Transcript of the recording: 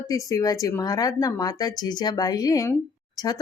શિવાજી મહારાજના માતા જીજાબાઈએ.